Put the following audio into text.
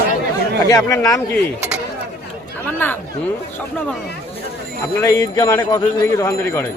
আগে আপনার নাম কি? আমার নাম স্বপ্ন বর্মন। আপনারা ঈদগাহ মাঠে কতদিন থেকে দোকানদারি করেন?